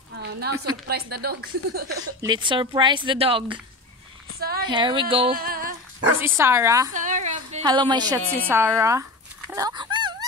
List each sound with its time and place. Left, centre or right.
0.1 s a sound: right
0.8 s a woman's voice: right
2.2 s a woman's voice: centre
4.4 s a woman's voice: right
4.6 s speech: centre
5.9 s a woman's voice: centre
6.9 s a woman's voice: right
9.5 s a sound: centre